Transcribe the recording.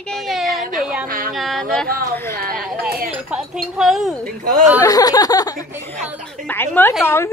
Cái gì Thiên Thư. Thiên Thư. Bạn mới coi.